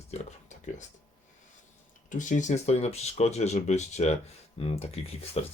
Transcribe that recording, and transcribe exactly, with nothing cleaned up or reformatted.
Diagram, tak jest. Oczywiście nic nie stoi na przeszkodzie, żebyście mm, taki kickstart.